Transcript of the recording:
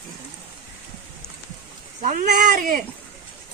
செம்மையா இருக்கு.